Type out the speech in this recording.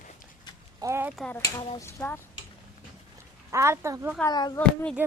Evet arkadaşlar. Artık bu kadar bu video.